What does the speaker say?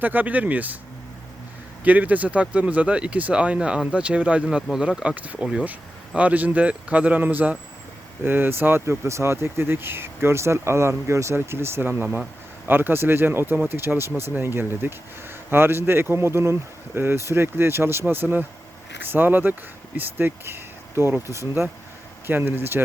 Takabilir miyiz? Geri vitese taktığımızda da ikisi aynı anda çevre aydınlatma olarak aktif oluyor. Haricinde kadranımıza saat yokta saat ekledik. Görsel alarm, görsel kilit selamlama, arka sileceğin otomatik çalışmasını engelledik. Haricinde eko modunun sürekli çalışmasını sağladık. İstek doğrultusunda kendiniz içerisinde.